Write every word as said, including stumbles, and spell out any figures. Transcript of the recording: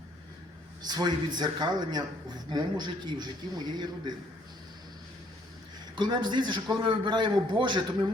Своє відзеркалення в моєму житті і в житті моєї родини. Коли нам здається, що коли ми вибираємо Боже, то ми